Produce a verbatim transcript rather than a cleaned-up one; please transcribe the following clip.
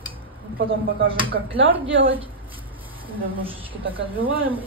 Потом покажем, как кляр делать. Немножечко так отбиваем.